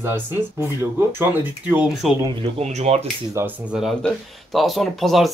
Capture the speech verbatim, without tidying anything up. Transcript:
İzlersiniz bu vlogu. Şu an editliyor olmuş olduğum vlogu. Onu cumartesi izlersiniz herhalde. Daha sonra pazartesi.